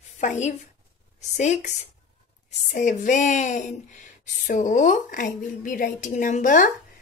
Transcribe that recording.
5, 6, 7. So I will be writing number.